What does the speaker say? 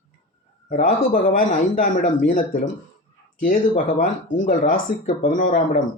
ராகு பகவான் 5ஆம் இடம் மீனத்திலும், கேது பகவான் உங்கள் ராசிக்கு 11ஆம் இடம்.